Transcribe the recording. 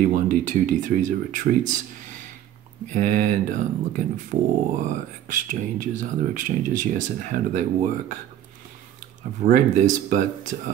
D1, D2, D3s are retreats. And I'm looking for exchanges. Are there exchanges? Yes, and how do they work? I've read this, but